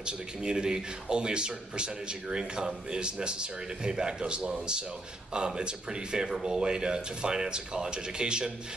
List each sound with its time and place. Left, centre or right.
0.0 s speech: right